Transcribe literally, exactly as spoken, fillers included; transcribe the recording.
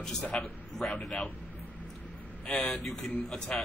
Just to have it rounded out. And you can attach.